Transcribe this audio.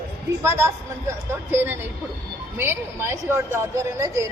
దీపాదాస్ తో జాయిన్ అయినా. ఇప్పుడు మెయిన్ మహేష్ గౌడ్ ఆధ్వర్యంలో జాయిన్.